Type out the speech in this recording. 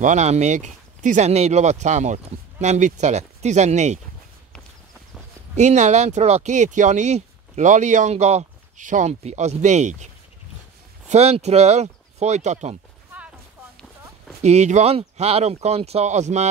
Van ám még 14 lovat számoltam. Nem viccelek. 14. Innen lentről a két Jani, Lalianga, Sampi, az 4. Föntről folytatom. Így van, 3 kanca, az már.